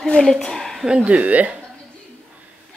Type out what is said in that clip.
Det är väldigt... Men du.